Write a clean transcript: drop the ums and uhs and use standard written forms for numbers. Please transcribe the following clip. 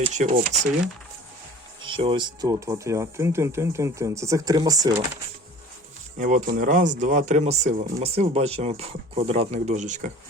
Опції. Що ось тут, от я тин-тин-тин-тин-тин. Це цих три масива. І от вони: раз, два, три масива. Масив бачимо по квадратних дужечках.